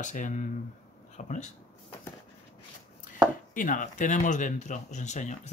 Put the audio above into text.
En japonés. Y nada, tenemos dentro, os enseño.